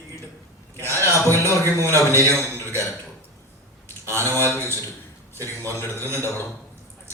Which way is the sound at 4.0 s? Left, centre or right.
Right.